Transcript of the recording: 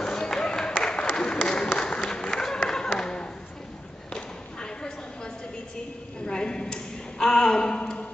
Hi, personal Cuesta VT, I ride.